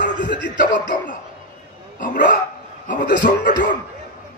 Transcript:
সারা দেশে জিততে পারতাম না। আমরা আমাদের সংগঠন।